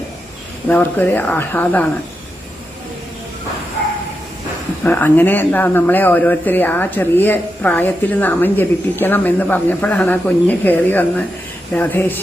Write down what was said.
അതവർക്കൊരു ആഹ്ലാദമാണ്. അങ്ങനെ എന്താ നമ്മളെ ഓരോരുത്തരെ ആ ചെറിയ പ്രായത്തിൽ നാമം ജപിപ്പിക്കണം എന്ന് പറഞ്ഞപ്പോഴാണ് ആ കുഞ്ഞ് കയറി വന്ന് രാധേശ്.